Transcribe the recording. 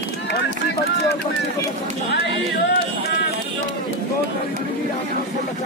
और इसी बच्चे और बच्ची को बचाना, दो दरिंदगी आंखों से बचा।